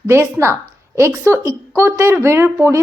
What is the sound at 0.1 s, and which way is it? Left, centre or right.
Speech, right.